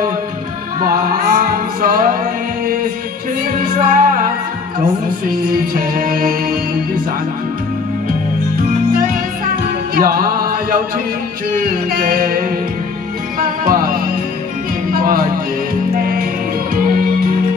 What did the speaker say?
萬水千山總是情散，也有天注定，不言不言。